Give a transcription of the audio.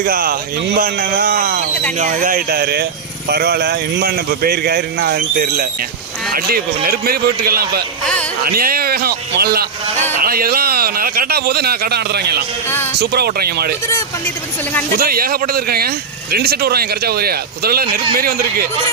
இன்ப அண்ணன் தான் கொஞ்சம் இதாயிட்டாரு, பரவாயில்ல. இன்ப அண்ணன் இப்போ போயிருக்காரு, என்ன ஆகுதுன்னு தெரியல. அடி இப்போ நெருப்பு மாரி போயிட்டு இருக்கலாம். இப்போ அநியாயம் வேகம் மாடலாம். ஆனால் இதெல்லாம் நல்லா கரெக்டாக போகுது, நல்லா கரெக்டாக நடத்துறாங்க. எல்லாம் சூப்பராக ஓட்டுறாங்க மாடு. குதிரை பந்தயத்தை பத்தி சொல்லுங்க. அந்த குதிரை ஏகப்பட்டது இருக்காங்க. ரெண்டு செட் ஓடுறாங்க கரைச்சா குதிரையா. குதிரைலாம் நெருப்பு மாரி வந்திருக்கு.